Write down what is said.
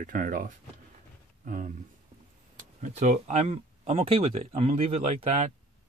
To turn it off. So I'm okay with it. I'm gonna leave it like that.